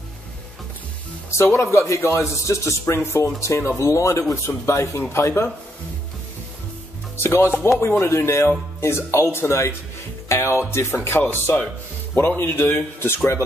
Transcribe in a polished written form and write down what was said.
So what I've got here, guys, is just a springform tin. I've lined it with some baking paper. So guys, what we want to do now is alternate our different colours. So what I want you to do, just grab a